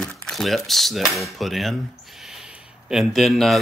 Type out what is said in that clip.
clips that we'll put in. And then